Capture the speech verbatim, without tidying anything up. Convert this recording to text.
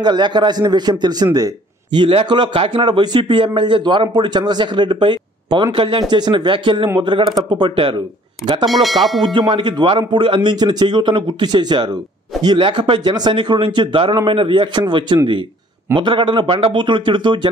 లేఖ రాసిన విషయం తెలిసిందే. ఈ లేఖలో కాకినాడ వైసీపీ ఎమ్మెల్యే ద్వారంపూడి చంద్రశేఖర్ రెడ్డిపై పవన్ కళ్యాణ్ చేసిన వ్యాఖ్యల్ని ముద్రగడ తప్పుపట్టారు. గతంలో కాపు ఉద్యమానికి ద్వారంపూడి అందించిన చేయూతను గుర్తు చేశారు. ఈ లేఖపై జన సైనికుల నుంచి దారుణమైన రియాక్షన్ వచ్చింది. ముద్రగడను బండబూతులు తిడుతూ జన